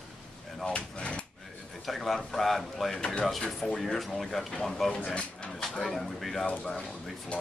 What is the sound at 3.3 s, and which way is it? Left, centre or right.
A man's voice, centre.